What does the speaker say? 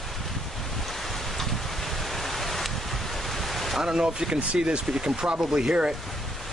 I don't know if you can see this, but you can probably hear it.